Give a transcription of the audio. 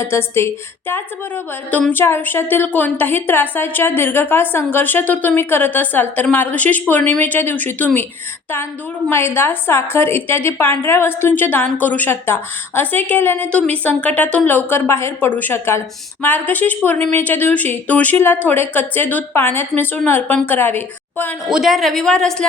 असते. त्याचबरोबर तुमच्या आयुष्यातील कोणत्याही त्रासाच्या दीर्घकाळ संघर्ष जर तुम्ही करत असाल तर मार्गशीर्ष पौर्णिमेच्या दिवशी तुम्ही तांदूळ, मैदा, साखर इत्यादी पांढऱ्या वस्तूंचे दान करू शकता. असे केल्याने तुम्ही संकटातून लवकर बाहेर पडू शकाल. मार्गशीर्ष पौर्णिमेच्या दिवशी तुळशीला थोडे कच्चे दूध पाण्यात मिसळून अर्पण करावे. पण उद्या रविवार असल्या.